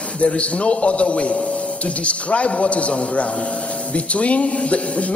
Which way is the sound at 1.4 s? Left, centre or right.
Left.